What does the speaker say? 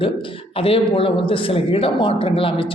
அதே போல் வந்து சில இடமாற்றங்கள் அமைச்சு.